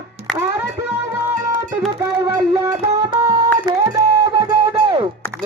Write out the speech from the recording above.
आरती ओवाळो तुझ कैवल्य धामा. जय देव जय देव.